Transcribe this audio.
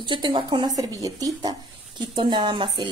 Yo tengo acá una servilletita, quito nada más el